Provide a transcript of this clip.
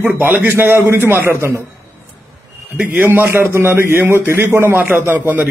ఇప్పుడు బాలకృష్ణ గారి గురించి మాట్లాడుతున్నావు. అంటే ఏం మాట్లాడుతున్నారు ఏమో తెలియకుండా మాట్లాడుతున్నారు కొందరు.